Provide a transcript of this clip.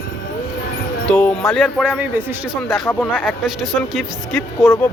তো মালিয়ার পরে আমি বেশি স্টেশন দেখাবো না, একটা স্টেশন স্কিপ করবো।